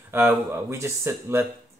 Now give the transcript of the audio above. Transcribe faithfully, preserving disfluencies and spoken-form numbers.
Uh, we just sit, let.